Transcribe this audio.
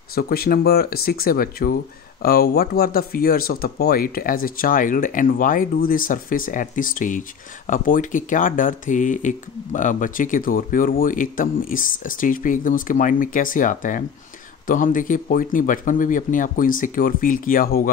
So question number 6 है बच्चों, what were the fears of the poet as a child and why do they surface at this stage? Poet के क्या डर थे एक बच्चे के तौर पे और वो एकदम इस स्टेज पे एकदम उसके माइंड में कैसे आता है? तो हम देखिए, पोइट ने बचपन में भी अपने आप को इनसिक्योर फील किया होगा।